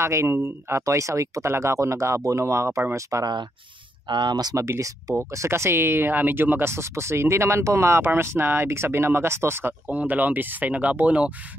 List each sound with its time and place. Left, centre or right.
0.0 s speech: right
2.9 s speech: right
4.4 s speech: right
4.6 s speech: right
5.3 s speech: right
6.7 s speech: right
9.8 s speech: right